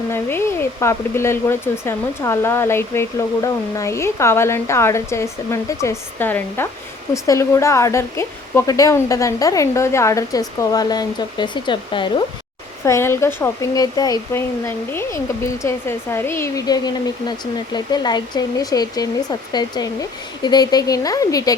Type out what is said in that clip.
ఉన్నవి పాపిడి బిళ్ళలు కూడా చూసాము. చాలా లైట్ వెయిట్లో కూడా ఉన్నాయి. కావాలంటే ఆర్డర్ చేసామంటే చేస్తారంట. పుస్తలు కూడా ఆర్డర్కి ఒకటే ఉంటుందంట, రెండోది ఆర్డర్ చేసుకోవాలి అని చెప్పేసి చెప్పారు. ఫైనల్గా షాపింగ్ అయితే అయిపోయిందండి. ఇంకా బిల్ చేసేసారు. ఈ వీడియో గిన మీకు నచ్చినట్లయితే లైక్ చేయండి, షేర్ చేయండి, సబ్స్క్రైబ్ చేయండి. ఇదైతే గిన డిటెక్ట్.